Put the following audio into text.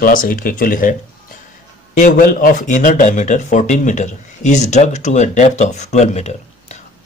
Class 8 का actually है। A well of inner diameter 14 meter is dug to a depth of 12 meter.